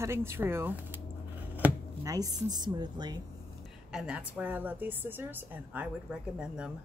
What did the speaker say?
Cutting through nice and smoothly. And that's why I love these scissors, and I would recommend them.